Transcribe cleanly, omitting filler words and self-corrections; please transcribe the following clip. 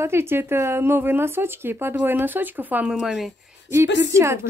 Смотрите, это новые носочки, по двое носочков вам и маме. И Спасибо перчатки.